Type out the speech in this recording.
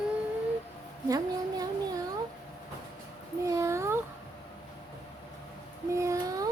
เหมียวเหมียวเหมียวเหมียว เหมียว เหมียว